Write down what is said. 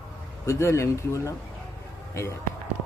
বুঝতে পারলি আমি কি বললাম? এই দেখ।